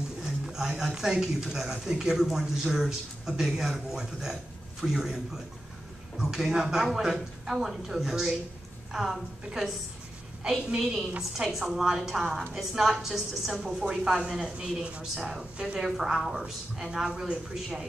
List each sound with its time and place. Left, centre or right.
0.2 s speech: centre
10.8 s a woman's voice: centre; by 15.8 s right
15.8 s speech: centre